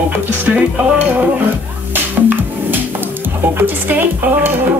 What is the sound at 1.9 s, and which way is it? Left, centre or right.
Music, right.